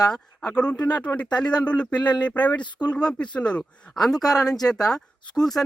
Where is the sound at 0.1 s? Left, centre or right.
Centre.